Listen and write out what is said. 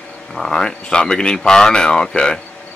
Alright, it's not making any power now, okay.